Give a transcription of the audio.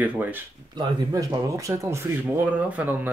Giveaways. Laat ik die mes maar weer opzetten, anders vriezen mijn oren eraf. En dan